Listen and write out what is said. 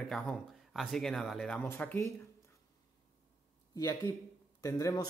Cajón. Así que nada, le damos aquí y aquí tendremos